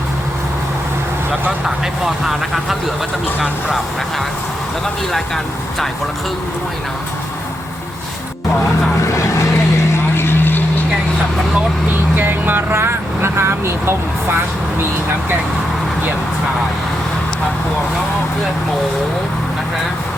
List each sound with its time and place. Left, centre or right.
9.0 s vehicle: left
9.7 s vehicle: left
12.1 s speech: right